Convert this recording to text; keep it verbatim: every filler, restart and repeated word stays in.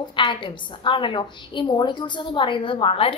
Atoms ആണല്ലോ. ഈ molecules എന്ന് പറയുന്നത് വളരെ